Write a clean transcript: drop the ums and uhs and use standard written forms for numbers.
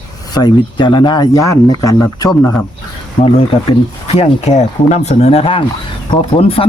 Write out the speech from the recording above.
ใส่วิจารณญาณในการรับชมนะครับ มาเลยก็เป็นเพียงแค่ผู้นำเสนอแนวทาง พอผลฟัน